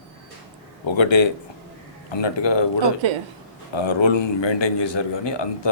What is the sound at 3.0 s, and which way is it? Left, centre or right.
Speech, right.